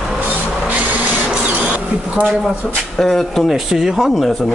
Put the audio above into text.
切符買われます？7時半のやつ。